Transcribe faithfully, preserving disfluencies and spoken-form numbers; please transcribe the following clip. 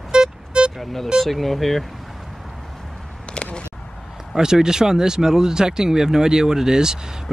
Got another signal here. All right, so we just found this metal detecting. We have no idea what it is, but